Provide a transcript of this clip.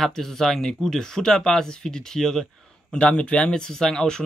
Habt ihr sozusagen eine gute Futterbasis für die Tiere. Und damit wären wir sozusagen auch schon